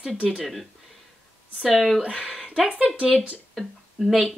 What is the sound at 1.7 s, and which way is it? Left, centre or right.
Speech, centre.